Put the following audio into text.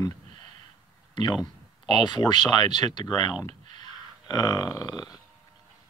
You know, all four sides hit the ground.